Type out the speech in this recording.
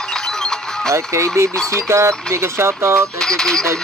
At kay Baby Sikat, mega shoutout. At kay